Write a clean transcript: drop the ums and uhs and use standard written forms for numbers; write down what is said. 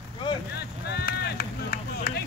Good.